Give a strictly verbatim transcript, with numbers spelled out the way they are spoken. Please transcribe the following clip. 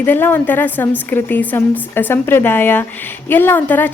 ಇದೆಲ್ಲ ಒಂಥರ ಸಂಸ್ಕೃತಿ, ಸಂಸ್ ಸಂಪ್ರದಾಯ ಎಲ್ಲ ಒಂಥರ.